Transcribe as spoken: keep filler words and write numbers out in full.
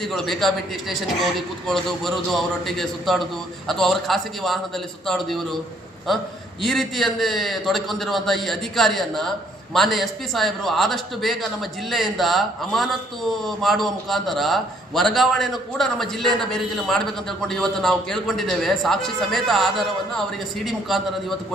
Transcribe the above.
ಗಳು ಬೇಕಾಬಿಟ್ಟಿ ಸ್ಟೇಷನ್ಗೆ ಹೋಗಿ ಕೂತ್ಕೊಳ್ಳೋದು, ಬರೋದು, ಅವರೊಟ್ಟಿಗೆ ಸುತ್ತಾಡೋದು ಅಥವಾ ಅವರ ಖಾಸಗಿ ವಾಹನದಲ್ಲಿ ಸುತ್ತಾಡೋದು ಇವರು. ಆ, ಈ ರೀತಿಯನ್ನೇ ತೊಡಕೊಂಡಿರುವಂಥ ಈ ಅಧಿಕಾರಿಯನ್ನ ಮಾನ್ಯ ಎಸ್ ಪಿ ಸಾಹೇಬರು ಆದಷ್ಟು ಬೇಗ ನಮ್ಮ ಜಿಲ್ಲೆಯಿಂದ ಅಮಾನತು ಮಾಡುವ ಮುಖಾಂತರ ವರ್ಗಾವಣೆಯನ್ನು ಕೂಡ ನಮ್ಮ ಜಿಲ್ಲೆಯಿಂದ ಬೇರೆ ಜಿಲ್ಲೆ ಮಾಡಬೇಕಂತ ಹೇಳ್ಕೊಂಡು ಇವತ್ತು ನಾವು ಕೇಳ್ಕೊಂಡಿದ್ದೇವೆ. ಸಾಕ್ಷಿ ಸಮೇತ ಆಧಾರವನ್ನು ಅವರಿಗೆ ಸಿ ಡಿ ಮುಖಾಂತರ ಇವತ್ತು.